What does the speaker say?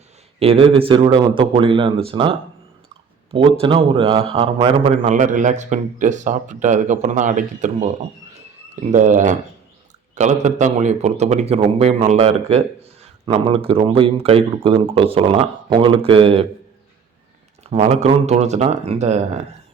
இதே இது சிறுவிடை மொத்த கோழிகளாக இருந்துச்சுன்னா போச்சுன்னா ஒரு அரை மணி நேரம் மாதிரி நல்லா ரிலாக்ஸ் பண்ணிட்டு சாப்பிட்டுட்டு அதுக்கப்புறம் தான் அடைக்கி திரும்ப வரும். இந்த களத்தறுத்தாங்கோழியை பொறுத்த வரைக்கும் ரொம்பவும் நல்லா இருக்குது. நம்மளுக்கு ரொம்பவும் கை கொடுக்குதுன்னு கூட சொல்லலாம். உங்களுக்கு வளர்க்கணும்னு தோணுச்சுன்னா இந்த.